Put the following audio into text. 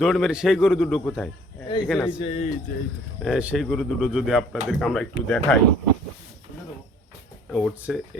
দৌড় মেরে সেই গরু দুটো কোথায়? এখানে আছে। সেই গরু দুটো যদি আপনাদেরকে আমরা একটু দেখাই, উঠছে।